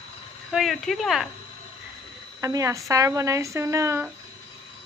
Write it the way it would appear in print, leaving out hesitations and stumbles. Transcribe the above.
শুই উঠিলা? আমি আচাৰ বনাইছোঁ ন।